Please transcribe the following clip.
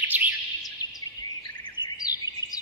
(no speech)